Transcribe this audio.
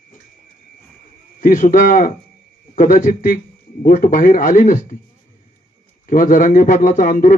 ती सुद्धा कदाचित ती गोष्ट बाहेर आली नसती किंवा जरांगे पाटलाचं आंदोलन.